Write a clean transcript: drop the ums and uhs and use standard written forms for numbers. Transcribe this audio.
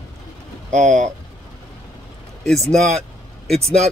It's not.